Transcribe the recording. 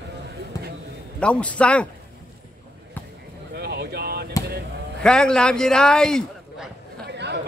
Đông Sang. Khang làm gì đây?